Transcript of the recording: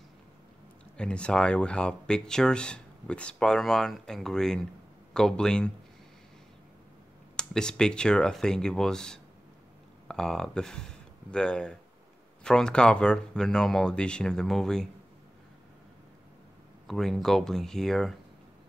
And inside we have pictures with Spider-Man and Green Goblin. This picture, I think it was the front cover, the normal edition of the movie. Green Goblin here.